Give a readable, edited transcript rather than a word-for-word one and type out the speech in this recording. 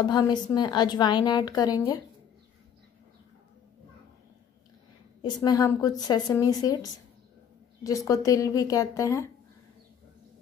अब हम इसमें अजवाइन ऐड करेंगे। इसमें हम कुछ सेसमी सीड्स, जिसको तिल भी कहते हैं,